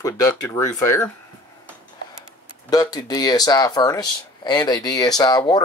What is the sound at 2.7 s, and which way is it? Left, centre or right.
Speech, centre.